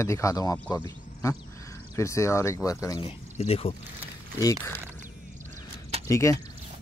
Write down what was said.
दिखाता हूँ आपको अभी, हाँ फिर से और एक बार करेंगे। ये देखो एक, ठीक है।